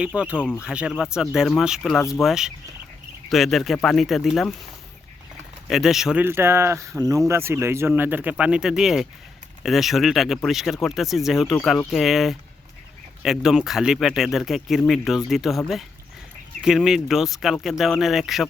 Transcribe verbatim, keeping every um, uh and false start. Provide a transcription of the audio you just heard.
এই প্রথম হাঁসের বাচ্চা দেড় মাস প্লাস বয়স, তো এদেরকে পানিতে দিলাম। এদের শরীরটা নোংরা ছিল, এই জন্য এদেরকে পানিতে দিয়ে এদের শরীরটাকে পরিষ্কার করতেছি। যেহেতু কালকে একদম খালি পেটে এদেরকে কৃমির ডোজ দিতে হবে। কৃমির ডোজ কালকে দেওয়ানের এক সপ্তাহ।